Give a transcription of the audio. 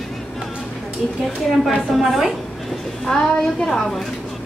¿Y qué quieren para tomar hoy? Ah, yo quiero agua.